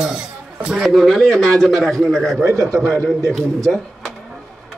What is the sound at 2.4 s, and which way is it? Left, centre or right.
Speech, right.